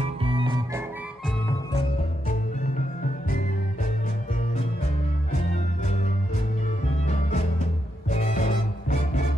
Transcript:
(no speech)